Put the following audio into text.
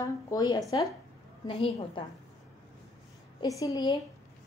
कोई असर नहीं होता। इसीलिए।